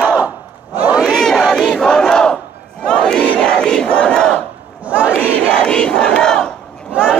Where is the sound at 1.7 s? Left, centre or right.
Centre.